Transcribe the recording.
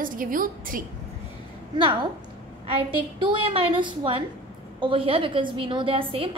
Just give you 3. Now I take 2a minus 1 over here because we know they are same.